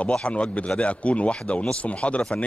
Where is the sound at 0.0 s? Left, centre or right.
Left.